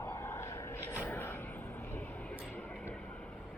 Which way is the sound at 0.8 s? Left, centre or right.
Left.